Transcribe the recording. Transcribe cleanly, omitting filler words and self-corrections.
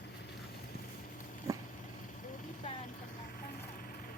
ดูพี่ปานกำลังตั้งศาลพระภูมิ